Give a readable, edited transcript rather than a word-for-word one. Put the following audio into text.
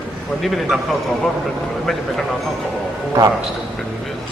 วันนี้ไม่ได้นำเข้าต่อเพราะมันไม่จำเป็นต้องนำเข้าต่อเพราะว่าเป็นเรื่อง